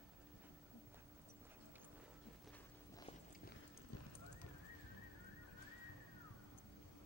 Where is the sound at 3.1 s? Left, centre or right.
Centre.